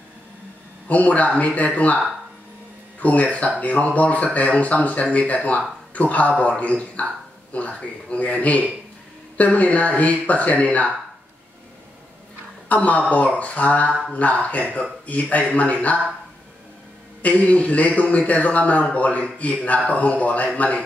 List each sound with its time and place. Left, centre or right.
0.8 s speech: left
3.0 s speech: left
12.6 s speech: left
17.2 s speech: left